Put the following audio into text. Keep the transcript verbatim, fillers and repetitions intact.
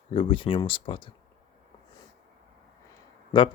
Любить в ньому спати. Да.